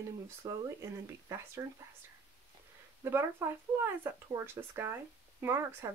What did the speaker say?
To move slowly and then beat faster and faster. The butterfly flies up towards the sky. Monarchs have